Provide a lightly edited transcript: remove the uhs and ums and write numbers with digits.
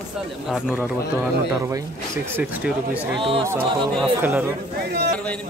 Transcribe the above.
660, 660, 660 rupees rate. Saaho half colour.